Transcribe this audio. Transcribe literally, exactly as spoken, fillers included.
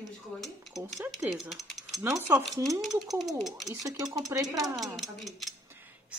De colorir? Com certeza. Não só fundo, como... Isso aqui eu comprei pra... Pouquinho, Fabi. Isso